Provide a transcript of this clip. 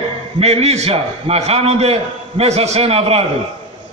Μελίσσια να χάνονται μέσα σε ένα βράδυ.